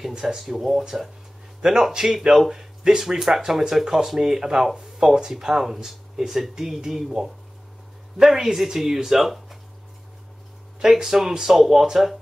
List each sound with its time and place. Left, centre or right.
0.1 s speech: centre
0.4 s speech: centre
10.8 s speech: centre